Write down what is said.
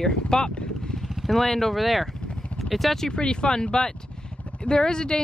Here, bop, and land over there. It's actually pretty fun, but there is a danger.